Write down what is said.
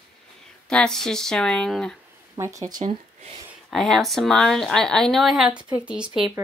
That's just showing my kitchen. I have some modern, I know I have to pick these papers.